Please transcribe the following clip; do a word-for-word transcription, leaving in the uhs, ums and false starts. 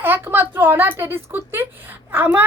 একমাত্র অনার ট্রেডিস কুর্তি আমার।